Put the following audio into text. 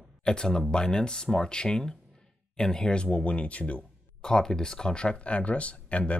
It's on the Binance Smart Chain, and here's what we need to do. Copy this contract address and then